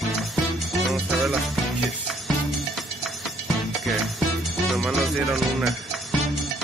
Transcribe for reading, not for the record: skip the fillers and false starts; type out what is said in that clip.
Vamos a ver las peaches. Que nomás nos dieron una.